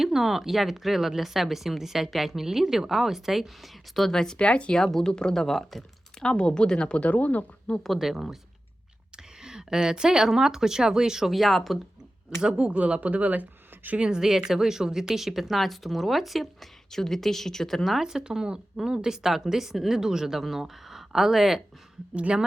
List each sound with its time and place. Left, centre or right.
0.0 s speech: centre
4.4 s a woman's voice: left; by 6.2 s centre
6.2 s a woman's voice: centre
7.9 s speech: centre
12.4 s speech: centre
12.7 s speech: right
14.0 s speech: centre
18.0 s speech: centre
22.1 s a woman's voice: right